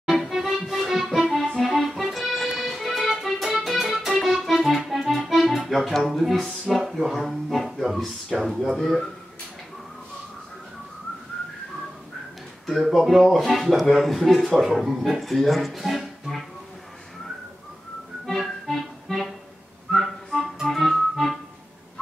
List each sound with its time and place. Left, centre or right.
0.0 s accordion: centre
6.9 s speech: centre
12.6 s speech: centre
18.4 s accordion: centre
19.9 s music: centre